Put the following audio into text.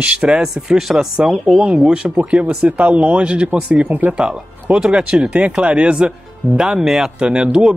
estresse, frustração ou angústia porque você está longe de conseguir completá-la. Outro gatilho, tenha clareza da meta, né, do